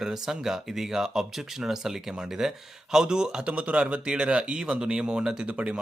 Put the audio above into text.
ಸಂಘ ಇದೀಗ ಅಬ್ಜೆಕ್ಷನ್ ಅನ್ನು ಸಲ್ಲಿಕೆ ಮಾಡಿದೆ. ಹೌದು, 1967ರ ಈ ಒಂದು ನಿಯಮವನ್ನು ತಿದ್ದುಪಡಿ.